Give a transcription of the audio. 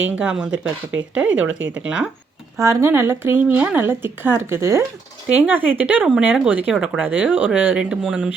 தேங்காய் முந்திரி பருப்பு பேஸ்ட்டை இதோட சேர்த்துக்கலாம். பாருங்கள், நல்லா க்ரீமியாக நல்லா திக்காக இருக்குது. தேங்காய் சேர்த்துட்டு ரொம்ப நேரம் கொதிக்க விடக்கூடாது. ஒரு 2-3 நிமிஷம்.